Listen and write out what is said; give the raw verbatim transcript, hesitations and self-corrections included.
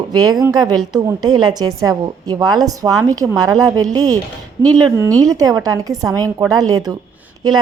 వేగంగా వెళ్తూ ఉంటే ఇలా చేశావు. ఇవాళ స్వామికి మరలా వెళ్ళి నీళ్ళు నీళ్లు తేవటానికి సమయం కూడా లేదు. ఇలా.